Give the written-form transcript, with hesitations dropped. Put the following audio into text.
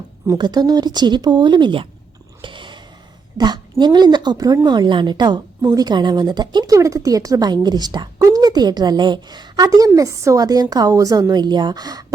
മുഖത്തൊന്നും ഒരു ചിരി പോലുമില്ല. ദാ ഞങ്ങളിന്ന് ഒബ്രോൺ മാളിലാണ് കേട്ടോ മൂവി കാണാൻ വന്നത്. എനിക്കിവിടുത്തെ തിയേറ്റർ ഭയങ്കര ഇഷ്ടമാണ്. കുഞ്ഞു തിയേറ്റർ അല്ലേ, അധികം മെസ്സോ അധികം കൗസോ ഒന്നും ഇല്ല.